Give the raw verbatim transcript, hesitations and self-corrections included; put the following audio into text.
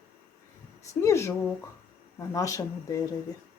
Сніжок на нашому дереві.